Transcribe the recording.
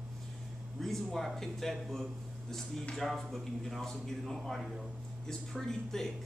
Reason why I picked that book, the Steve Jobs book, and you can also get it on audio, is pretty thick.